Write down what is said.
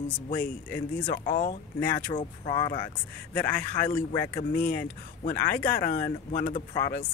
Weight. And these are all natural products that I highly recommend. When I got on one of the products